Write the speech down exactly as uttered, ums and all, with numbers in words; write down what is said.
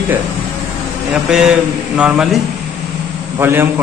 ठीक है। यहाँ पे नॉर्मली वॉल्यूम।